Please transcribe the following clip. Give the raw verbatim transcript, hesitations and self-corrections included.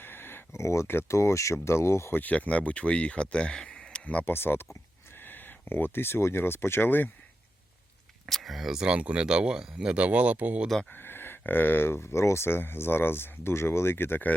От, для того, щоб дало хоч як-небудь виїхати на посадку. От, і сьогодні розпочали. Зранку не, дава, не давала погода. Е, Роси зараз дуже великі, така.